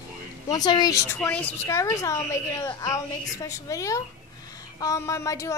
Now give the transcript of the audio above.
Once I reach 20 subscribers, I'll make a special video. I might do.